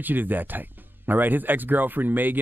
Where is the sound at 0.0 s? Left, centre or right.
Right.